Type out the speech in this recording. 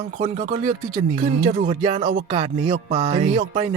างคนเขาก็เลือกที่จะหนีขึ้นจรวดยานอวกาศหนีออกไปแต่หนีออกไป